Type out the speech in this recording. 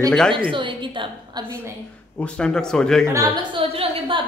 लगाएगी? सोएगी तब, अभी नहीं, उस टाइम तक सो जाएगी। और आप लोग सोच रहे होंगे।